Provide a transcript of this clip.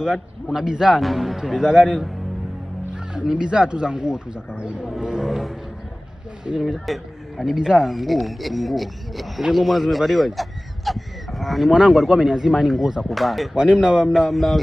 Gani? Kuna bidhaa nimemletea. Bidhaa gani hizo? Ni bidhaa tu za nguo tu za kawaida. Hizi ni bidhaa. Ni bidhaa ya nguo, ni nguo. Hizi nguo mbona zimevaliwa hizi? Ni mwanangu alikuwa ameniazima yani nguo za kuvaa. Kwa nini mna?